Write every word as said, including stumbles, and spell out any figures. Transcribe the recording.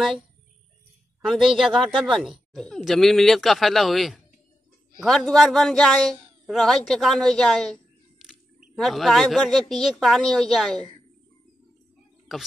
हम दई जगह तब बने। जमीन मिली त का फायदा होई? घर दुआर बन जाए, रहे ठिकान हो जाए, हट पाइप गड़ जाए, पिए के पानी हो जाए। कब।